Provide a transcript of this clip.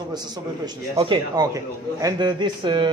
С особой точностью. Okay. And this.